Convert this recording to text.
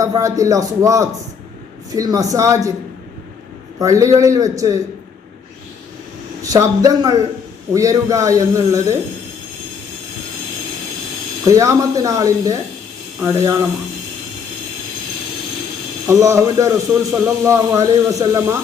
അസ്വാത്ത് ഫിൽ മസാജിദ്, പള്ളികളിൽ വെച്ച് ശബ്ദങ്ങൾ ഉയരുക എന്നുള്ളത് ഖിയാമത്ത് നാളിന്റെ അടയാളമാണ്. അള്ളാഹുവിന്റെ റസൂൽ സല്ലല്ലാഹു അലൈഹി വസല്ലമ.